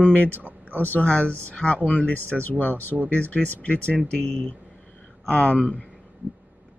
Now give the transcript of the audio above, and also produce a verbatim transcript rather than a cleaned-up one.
Roommate also has her own list as well. So we're basically splitting the um.